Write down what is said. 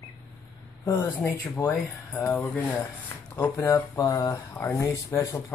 Hello, this is Nature Boy. We're gonna open up our new special